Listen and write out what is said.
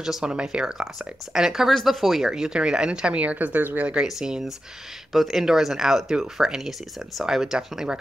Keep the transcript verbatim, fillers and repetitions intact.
Just one of my favorite classics. And it covers the full year. You can read it any time of year because there's really great scenes, both indoors and out through for any season. So I would definitely recommend.